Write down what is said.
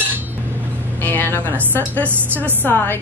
And I'm going to set this to the side.